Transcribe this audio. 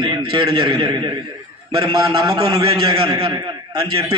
చేయడం జరిగింది. మరి మా నమ్మకం నువ్వే జగన్ అని చెప్పి.